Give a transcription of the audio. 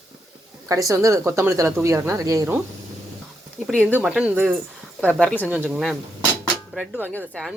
கடைசி வந்து கொத்தமல்லி தழை தூவி இறக்குனா ரெடி ஆயிரும். இப்படி வந்து மட்டன் வந்து பரட்டில் செஞ்சு வச்சுக்கோங்களேன். ப்ரெட் வாங்கி அதை.